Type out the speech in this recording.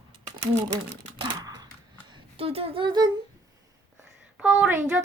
부른다. 두두두둔. 파워레인저.